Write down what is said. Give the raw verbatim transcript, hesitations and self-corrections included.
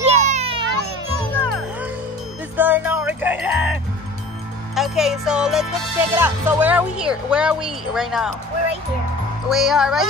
Yay! It's not an alligator. Okay, so let's go check it out. So where are we here? Where are we right now? We're right here. We are right